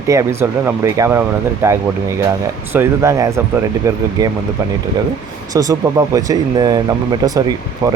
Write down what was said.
அப்படின்னு சொல்லிட்டு நம்முடைய கேமராமேன் வந்து டேக் போட்டு நிற்கிறாங்க. ஸோ இதுதாங்க ஆஸ் ஆஃப் ரெண்டு பேருக்கும் கேம் வந்து பண்ணிகிட்டு இருக்கிறது. ஸோ சூப்பராக போச்சு இந்த நம்ம மெட்ரோ சாரி.